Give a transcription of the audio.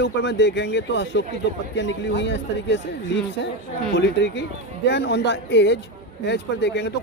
ऊपर में देखेंगे तो अशोक की दो पत्तियां निकली हुई हैं इस तरीके से, लीव्स हैं होली ट्री की। Then on the edge पर देखेंगे तो।